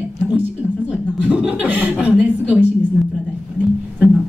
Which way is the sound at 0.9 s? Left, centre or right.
Right.